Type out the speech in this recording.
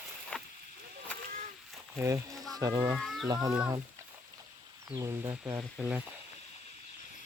हे सर्व लहान लहान गुंड्या तयार केल्यात.